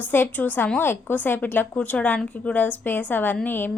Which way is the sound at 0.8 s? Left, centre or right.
Left.